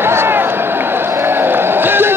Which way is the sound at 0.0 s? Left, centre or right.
Right.